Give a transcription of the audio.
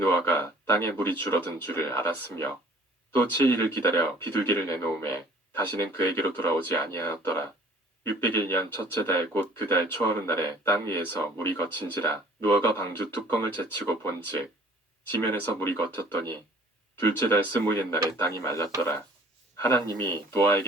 노아가 땅에 물이 줄어든 줄을 알았으며 또 7일을 기다려 비둘기를 내놓음에 다시는 그에게로 돌아오지 아니하였더라. 601년 첫째 달 곧 그 달 초하룻날에 땅 위에서 물이 걷힌지라. 노아가 방주 뚜껑을 제치고 본즉 지면에서 물이 걷혔더니 둘째 달 스무해 날에 땅이 말랐더라. 하나님이 노아에게.